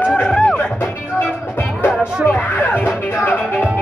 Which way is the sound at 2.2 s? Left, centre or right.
Left.